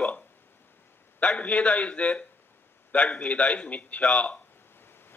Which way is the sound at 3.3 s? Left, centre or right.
Left.